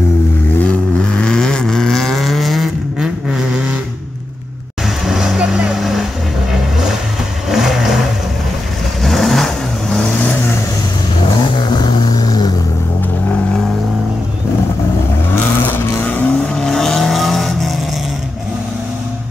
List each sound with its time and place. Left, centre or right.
0.6 s vehicle: left; by 2.7 s centre
3.0 s vehicle: centre
4.8 s vehicle: centre
5.8 s vehicle: centre
7.4 s vehicle: centre
9.0 s vehicle: centre
15.3 s vehicle: left
16.0 s vehicle: left
16.3 s vehicle: centre